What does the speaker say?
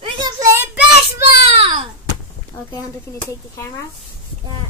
We're gonna play basketball! Okay, Hunter, can you take the camera? Yeah.